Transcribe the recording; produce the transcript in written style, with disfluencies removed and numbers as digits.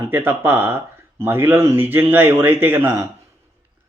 అంతే తప్ప మహిళలు నిజంగా ఎవరైతే కన్నా.